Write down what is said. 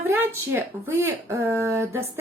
Навряд чи ви дасте.